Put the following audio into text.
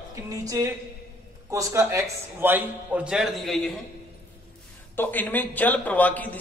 कि नीचे कोशिका X, Y और Z दी गई है, तो इनमें जल प्रवाह की।